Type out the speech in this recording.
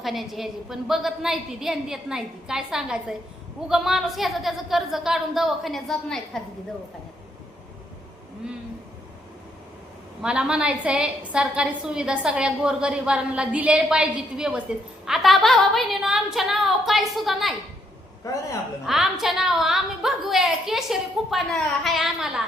दवाखान्याची ह्याची, पण बघत नाही ती, ध्यान देत नाही ती. काय सांगायचंय, उगा माणूस ह्याचं त्याचं कर्ज काढून दवाखान्यात जात नाही, खाजगी दवाखान्यात. मला म्हणायचंय, सरकारी सुविधा सगळ्या गोरगरिबांना दिले पाहिजेत व्यवस्थित. आता भावा बहिणीनं, आमच्या नावावर काय सुद्धा नाही. काय नाही आपलं नाव. आमच्या नाव आम्ही बघूया, केशरी कुपान हाय आम्हाला.